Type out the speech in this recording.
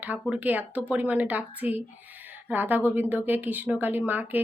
ঠাকুরকে এত পরিমাণে ডাকছি, রাধা গোবিন্দকে, কৃষ্ণকালী মাকে।